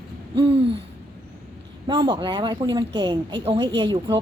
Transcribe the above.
แม่อ้อมบอกแล้วว่าไอ้พวกนี้มันเก่งไอ้องค์ไอ้เอียอยู่ครบ